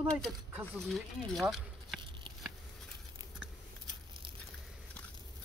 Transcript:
Kolay da kazılıyor, iyi ya.